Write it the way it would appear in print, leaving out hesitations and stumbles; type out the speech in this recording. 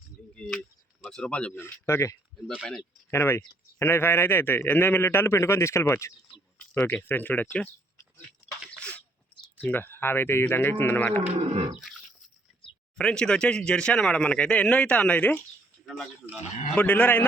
దీనికి 1 లక్ష రూపాయలు చెప్పినాను. 80 పైన. 80 పైన అయితే అవుతాయి. 8 లీటర్లు పిండుకొని తీసుకెళ్ళిపోవచ్చు. ఓకే ఫ్రెండ్స్, చూడొచ్చు. ఇంకా అవైతే ఈ విధంగా అవుతుందన్నమాట. ఫ్రెండ్స్, ఇది వచ్చేసి జెర్సీ అనమాట మనకైతే. ఎన్నో అవుతా అన్న ఇది? ఇప్పుడు డెలివరీ అయిందా?